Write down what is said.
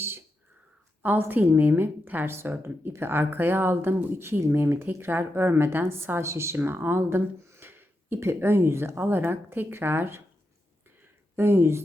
6 ilmeğimi ters ördüm. İpi arkaya aldım. Bu iki ilmeğimi tekrar örmeden sağ şişime aldım. İpi ön yüze alarak tekrar ön yüz.